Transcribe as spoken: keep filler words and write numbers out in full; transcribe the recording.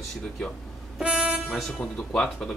Parecido aqui, ó. Começa com o dedo quatro para dar.